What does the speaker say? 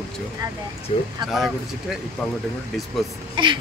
കുടിച്ചു. ചായ കുടിച്ചിട്ട് ഇപ്പം അങ്ങോട്ടും ഇങ്ങോട്ടും ഡിസ്പോസ്.